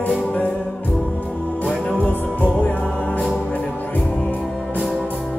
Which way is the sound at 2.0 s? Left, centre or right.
Left.